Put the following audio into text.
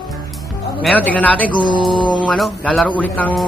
Ngayon, tingnan natin kung ano, lalaro ulit ng